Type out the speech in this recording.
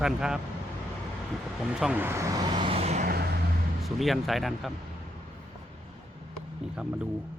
ท่านครับ อยู่กับผมช่อง สุริยันสายดันครับ นี่ครับมาดู